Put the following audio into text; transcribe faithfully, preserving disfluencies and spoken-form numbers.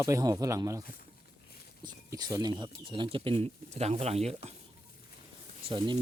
เอาไปห่อฝรั่งมาแล้วครับ อีกส่วนหนึ่งครับ ส่วนนั้นจะเป็นกระถางฝรั่งเยอะ ส่วนนี้